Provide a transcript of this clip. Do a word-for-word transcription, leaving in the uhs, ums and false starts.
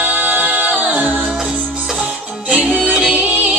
And beauty.